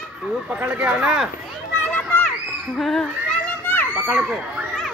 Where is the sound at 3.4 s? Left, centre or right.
Left.